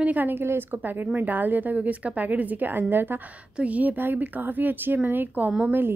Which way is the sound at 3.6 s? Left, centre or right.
Right.